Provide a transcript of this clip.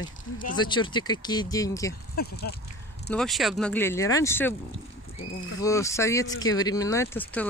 Да. За черти какие деньги. Ну, вообще обнаглели. Раньше в советские времена это стоило.